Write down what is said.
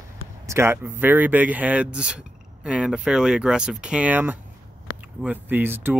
It's got very big heads and a fairly aggressive cam with these dual